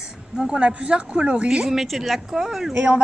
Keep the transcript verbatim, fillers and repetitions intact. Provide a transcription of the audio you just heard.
Donc on a plusieurs coloris. Puis vous mettez de la colle ou... Et on va